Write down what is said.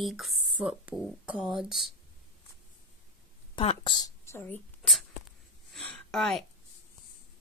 Football cards. Packs, sorry. Alright.